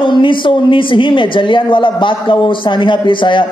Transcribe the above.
1919 ही में जलियांवाला बाग का वो सानिहा पेश आया।